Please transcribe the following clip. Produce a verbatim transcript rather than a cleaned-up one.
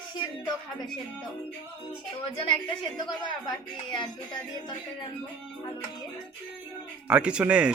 সেদ্ধ খাবে, সেদ্ধ। তো ওর জন্য একটা সেদ্ধ করবো, আর বাকি আর দুটা দিয়ে তরকারি রানবো আলু দিয়ে। আর কিছু নেই?